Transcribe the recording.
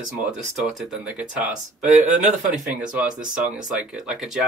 Is more distorted than the guitars. But another funny thing as well is this song is like a jazz.